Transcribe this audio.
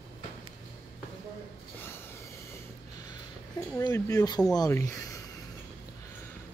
Really beautiful lobby.